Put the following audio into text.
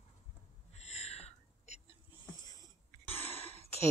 Okay.